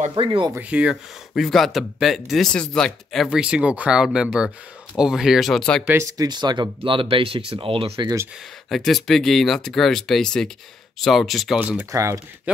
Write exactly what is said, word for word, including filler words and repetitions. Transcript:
I bring you over here, we've got the be- this is like every single crowd member over here. So it's like basically just like a lot of basics and older figures. Like this Big E, not the greatest basic, so it just goes in the crowd. Then